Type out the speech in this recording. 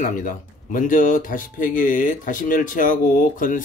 납니다. 먼저 다시팩에 다시멸치하고.